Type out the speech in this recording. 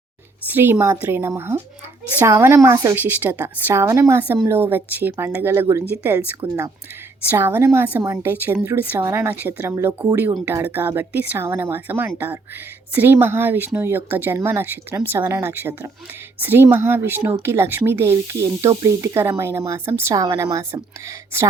శ్రీమాత్రే నమః. శ్రావణ మాస విశిష్టత. శ్రావణ మాసంలో వచ్చే పండుగల గురించి తెలుసుకుందాం. శ్రావణ మాసం అంటే చంద్రుడు శ్రవణ నక్షత్రంలో కూడి ఉంటాడు కాబట్టి శ్రావణ మాసం అంటారు. శ్రీ మహావిష్ణువు యొక్క జన్మ నక్షత్రం శ్రవణ నక్షత్రం. శ్రీ మహావిష్ణువుకి లక్ష్మీదేవికి ఎంతో ప్రీతికరమైన మాసం శ్రావణ మాసం.